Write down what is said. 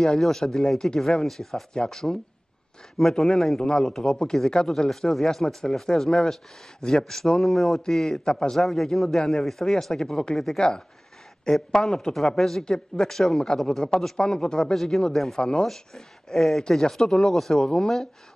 Αλλιώς αντιλαϊκή κυβέρνηση θα φτιάξουν με τον ένα ή τον άλλο τρόπο, και ειδικά το τελευταίο διάστημα, τις τελευταίες μέρες, διαπιστώνουμε ότι τα παζάρια γίνονται ανερυθρίαστα και προκλητικά. Πάνω από το τραπέζι, και δεν ξέρουμε κάτω από το τραπέζι, πάντως πάνω από το τραπέζι γίνονται εμφανώς, και γι' αυτό το λόγο θεωρούμε